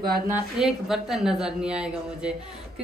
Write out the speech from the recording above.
बाद ना एक बर्तन नज़र नहीं आएगा मुझे।